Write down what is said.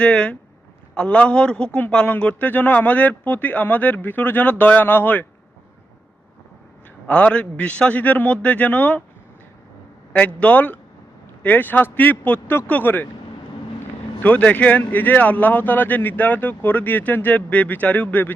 যে আল্লাহর হুকুম পালন করতে যেন আমাদের প্রতি, আমাদের ভিতরে যেন দয়া না হয়, আর বিশ্বাসীদের মধ্যে যেন একদল এই শাস্তি প্রত্যক্ষ করে। তো দেখেন, এই যে আল্লাহ তাআলা যে নির্ধারিত করে দিয়েছেন যে ব্যভিচারী।